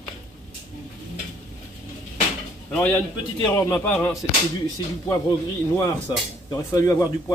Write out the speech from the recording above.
Alors il y a une petite erreur de ma part, hein. C'est du poivre gris noir ça. Il aurait fallu avoir du poivre.